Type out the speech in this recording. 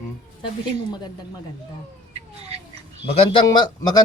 Sabihin mo magandang maganda. Magandang.